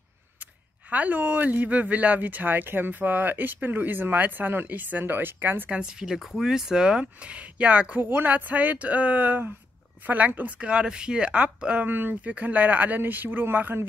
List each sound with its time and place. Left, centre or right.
0.4 s speech: right
5.7 s speech: centre
8.0 s speech: right
11.9 s speech: right